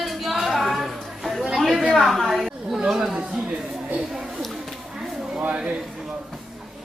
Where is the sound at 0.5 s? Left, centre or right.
Centre.